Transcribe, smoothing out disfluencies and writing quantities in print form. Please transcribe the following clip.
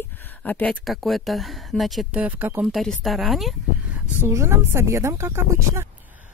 Опять какой-то, значит, в каком-то ресторане с ужином, с обедом, как обычно.